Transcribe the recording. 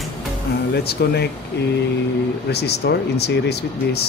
Let's connect a resistor in series with this.